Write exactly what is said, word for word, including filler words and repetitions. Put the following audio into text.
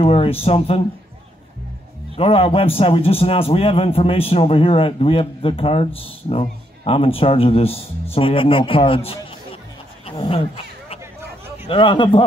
Something. Go to our website. We just announced we have information over here. Do we have the cards? No. I'm in charge of this, so we have no cards. They're on the bus.